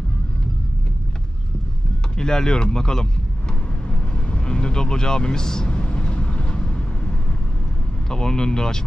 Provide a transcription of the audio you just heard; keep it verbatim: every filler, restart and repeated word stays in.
İlerliyorum bakalım. Önde Doblocu abimiz. Tabi onun önünde açmış.